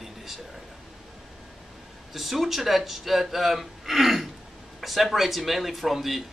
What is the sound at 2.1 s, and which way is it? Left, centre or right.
Speech, centre.